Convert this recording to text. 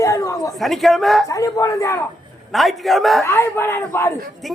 சனிக்கிழமை சனி போன நேரம். ஞாயிற்றுக்கிழமை நாய் போனாரு பாரு.